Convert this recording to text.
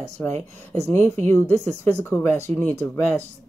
Right? It's need for you. This is physical rest. You need to rest.